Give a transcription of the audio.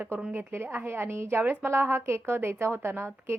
करून घेतलेले आहे. आणि ज्यावेळेस मला हा केक द्यायचा होता ना, केक.